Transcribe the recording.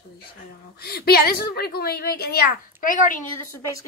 I don't know. But yeah, this is a pretty cool minifig, and yeah, Greg already knew this was basically.